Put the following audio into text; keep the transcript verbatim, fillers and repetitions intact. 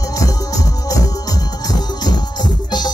(no speech)